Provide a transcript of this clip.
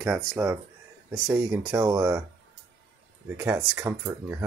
Cats love. They say you can tell the cat's comfort in your